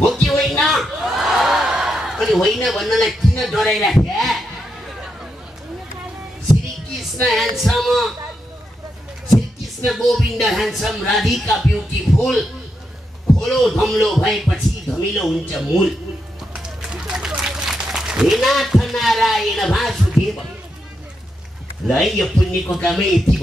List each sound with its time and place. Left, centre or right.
0.0 s a sound: centre
7.2 s speech: centre
9.8 s speech: centre
16.5 s run: centre
21.8 s speech: centre